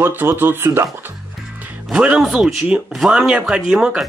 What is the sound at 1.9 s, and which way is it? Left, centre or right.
Speech, centre.